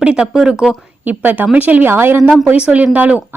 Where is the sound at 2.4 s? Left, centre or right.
Right.